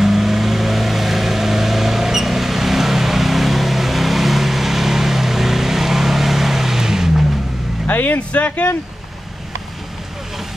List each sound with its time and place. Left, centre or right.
0.0 s vehicle: centre
7.9 s music: left
8.3 s speech: left